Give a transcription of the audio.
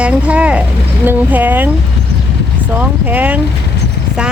งแท้หนึ่งแผง สองแผง